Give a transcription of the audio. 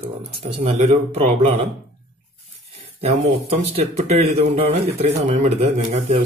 അത്യാവശ്യം നല്ലൊരു പ്രോബ്ലമാണ്. ഞാൻ മൊത്തം സ്റ്റെപ്പ് ഇട്ട് എഴുതിയത് കൊണ്ടാണ് ഇത്രയും സമയം എടുത്തത്. നിങ്ങൾക്ക് അത്യാവശ്യം.